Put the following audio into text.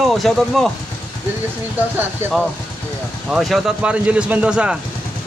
Shoutout mo. Julius Mendoza, shout out. Oh. Shoutout pa rin Julius Mendoza.